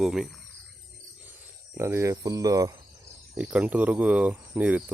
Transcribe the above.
ಭೂಮಿ. ನನಗೆ ಫುಲ್ಲು ಈ ಕಂಠದವರೆಗೂ ನೀರಿತ್ತು.